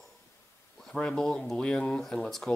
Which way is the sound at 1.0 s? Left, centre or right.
Centre.